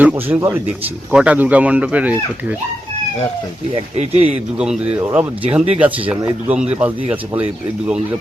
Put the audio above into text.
প্রশাসনিকভাবে দেখছি। কটা দুর্গা মণ্ডপের ক্ষতি হয়েছে? এইটাই দুর্গা মন্দিরে ওরা যেখান দিয়ে গেছে, এই দুর্গা মন্দিরের পাশ দিয়ে গেছে, ফলে এই দুর্গা মন্দিরটা।